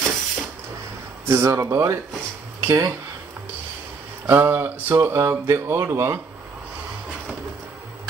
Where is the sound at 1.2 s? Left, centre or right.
Right.